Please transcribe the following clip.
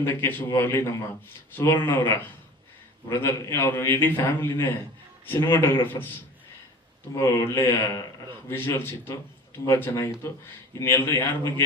ತಂಡಕ್ಕೆ ಶುಭವಾಗಲಿ. ನಮ್ಮ ಸುವರ್ಣ ಅವರ ಬ್ರದರ್, ಅವರು ಇಡೀ ಫ್ಯಾಮಿಲಿನೇ ಸಿನಿಮಾಟೋಗ್ರಫರ್ಸ್. ತುಂಬ ಒಳ್ಳೆಯ ವಿಜುವಲ್ಸ್ ಇತ್ತು, ತುಂಬ ಚೆನ್ನಾಗಿತ್ತು. ಇನ್ನೆಲ್ಲರೂ ಯಾರ ಬಗ್ಗೆ.